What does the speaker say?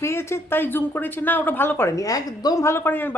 পেয়েছে তাই জুম করেছে। না, ওটা ভালো করেনি, একদম ভালো করেনি। আমি।